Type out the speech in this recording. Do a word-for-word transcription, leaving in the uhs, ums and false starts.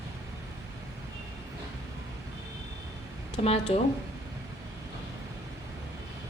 Tomato.